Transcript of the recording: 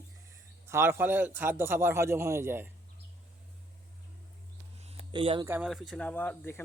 খাওয়ার ফলে খাদ্য খাবার হজম হয়ে যায়। এই আমি ক্যামেরার পিছনে আবার দেখে।